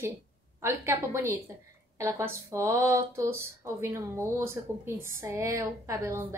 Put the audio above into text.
Olha que capa bonita. Ela com as fotos, ouvindo música, com pincel, cabelão.